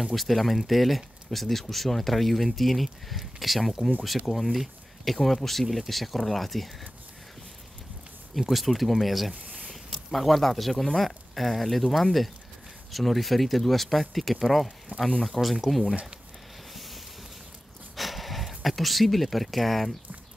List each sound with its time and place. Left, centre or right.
0.1 s speech: centre
8.4 s speech: centre
9.3 s a sound: right
9.7 s zipper: centre
10.1 s speech: centre
14.9 s speech: right
15.4 s speech: centre
16.7 s a sound: centre
17.9 s speech: centre